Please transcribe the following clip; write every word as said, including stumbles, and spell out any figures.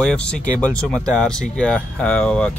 F C cables ಮತ್ತು R C.